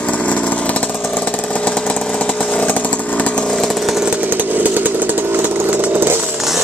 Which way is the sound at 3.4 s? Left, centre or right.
Centre.